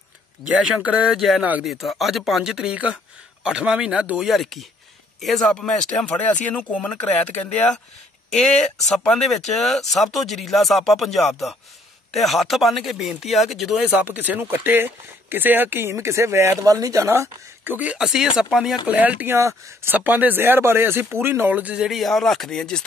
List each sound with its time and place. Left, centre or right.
0.7 s speech: right
1.1 s speech: centre
2.7 s speech: right
4.2 s speech: centre; by 7.8 s left
8.3 s speech: centre
13.9 s speech: right
15.9 s speech: right
16.6 s speech: right
17.6 s speech: right
17.9 s speech: centre
18.9 s speech: right
19.2 s speech: right
19.9 s speech: right
21.7 s speech: centre